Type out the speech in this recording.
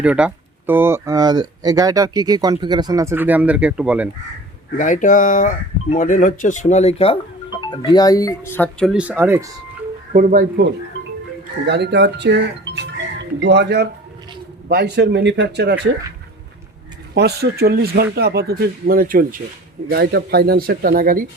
ভিডিওটা। তো এই গাড়িটার কী কী কনফিগারেশন আছে যদি আমাদেরকে একটু বলেন। গাড়িটা মডেল হচ্ছে সোনালিকা DI 47 RX 4x4। গাড়িটা হচ্ছে 2022-এর ম্যানুফ্যাকচার আছে, 540 ঘন্টা আপাতত মানে চলছে। গাড়িটা ফাইন্যান্সের টানা গাড়ি।